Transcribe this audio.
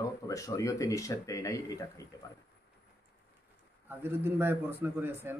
তবে শরীয়তে নিষেধ দেয় নাই, এটা খাইতে পারবে। আজিরুদ্দিন ভাই প্রশ্ন করেছেন,